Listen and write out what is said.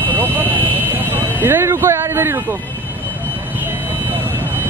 इधर ही रुको यार, इधर ही रुको।